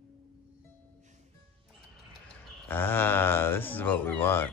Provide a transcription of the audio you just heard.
Ah, this is what we want.